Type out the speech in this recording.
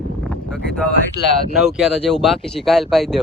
તો કીધું હવે એટલા 9 ક્યારા જેવું બાકી છે, કાલ પાઈ દે.